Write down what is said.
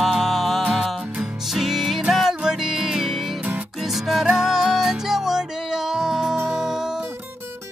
Shri Nalvadi Krishnaraja Odeya.